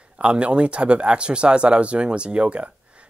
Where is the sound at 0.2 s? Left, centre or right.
Right.